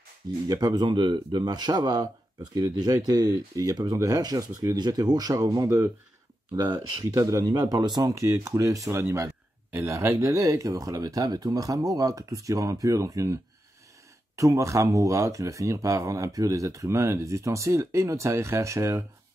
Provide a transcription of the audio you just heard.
Il n'y a pas besoin de marshava, parce qu'il a déjà été, il n'y a pas besoin de hersher, parce qu'il a déjà été hurshar au moment de la shrita de l'animal par le sang qui est coulé sur l'animal. Et la règle elle est que tout ce qui rend impur, donc une Touma Chamura, qui va finir par rendre impur des êtres humains et des ustensiles, et notre hersher.